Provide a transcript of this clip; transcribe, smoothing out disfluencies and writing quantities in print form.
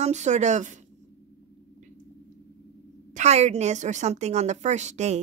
Some sort of tiredness or something on the first day.